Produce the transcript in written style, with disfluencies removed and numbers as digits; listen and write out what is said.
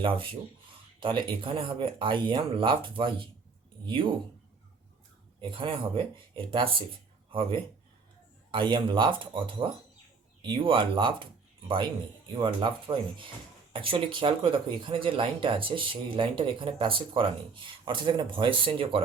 Love you. তাহলে এখানে হবে I am loved by you. এখানে হবে এর প্যাসিভ হবে I am loved অথবা you are loved by me, you are loved by me. Actually খেয়াল করে দেখো, এখানে যে লাইনটা আছে সেই লাইনটার এখানে প্যাসিভ করা নেই, অর্থাৎ এখানে ভয়েস চেঞ্জও করা।